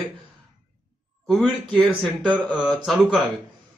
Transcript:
Covid care centre चालू करावे.